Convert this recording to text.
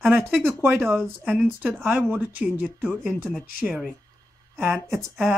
And I take the quiet hours and instead I want to change it to internet sharing. And it's